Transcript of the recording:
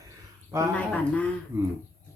คุณนายบ้านนา อืม